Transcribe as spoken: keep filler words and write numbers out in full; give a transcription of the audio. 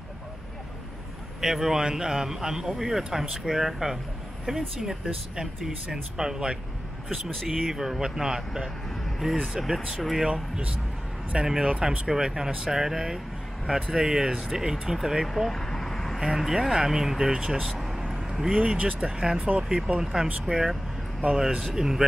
Hey everyone, um, I'm over here at Times Square. Um, haven't seen it this empty since probably like Christmas Eve or whatnot, but it is a bit surreal just standing in the middle of Times Square right now on a Saturday. Uh, today is the eighteenth of April, and yeah, I mean, there's just really just a handful of people in Times Square, while as in